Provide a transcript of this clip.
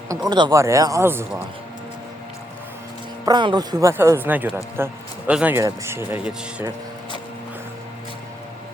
Burada var ya, az var. Buranın rütubəti özünə görədir də. Özünə görə bir şeylər yetişdirir.